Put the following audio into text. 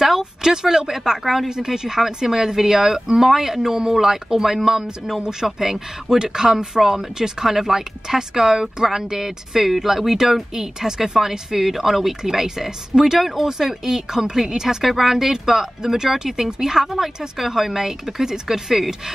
Just for a little bit of background, just in case you haven't seen my other video, my normal, like, or my mum's normal shopping would come from just kind of like Tesco branded food. Like, we don't eat Tesco Finest food on a weekly basis. We don't also eat completely Tesco branded, but the majority of things we have are like Tesco homemade because it's good food.